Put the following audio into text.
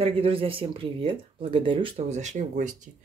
Дорогие друзья, всем привет! Благодарю, что вы зашли в гости.